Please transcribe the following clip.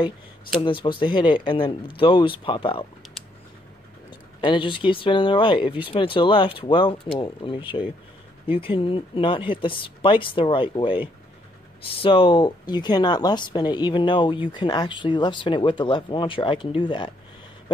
Something's supposed to hit it, and then those pop out. And it just keeps spinning the right. If you spin it to the left, well, let me show you. You cannot hit the spikes the right way. So you cannot left spin it, even though you can actually left spin it with the left launcher. I can do that.